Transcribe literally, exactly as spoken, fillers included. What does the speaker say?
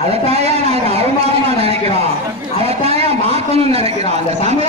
அதைத்தாயா நாங்க அவமானமா நினைக்கிறோம், அதைத்தாயா மாத்தணும்னு நினைக்கிறோம். அந்த சமூக.